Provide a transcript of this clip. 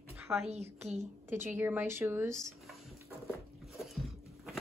Hi, Yuki. Did you hear my shoes?